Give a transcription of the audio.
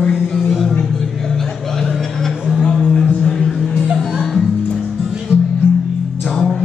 You. Don't.